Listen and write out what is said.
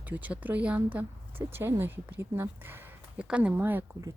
Квітуча троянда, це чайно-гібридна, яка не має колючок.